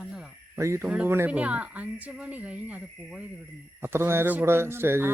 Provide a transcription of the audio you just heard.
വൈകിട്ട് 9 മണിയായപ്പോൾ 5 മണി കഴിഞ്ഞ് അത് പോയത് ഇവിടുന്ന്. അത്ര നേരം ഇവിടെ സ്റ്റേ.